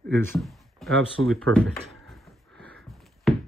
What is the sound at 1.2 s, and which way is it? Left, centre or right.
Speech, centre.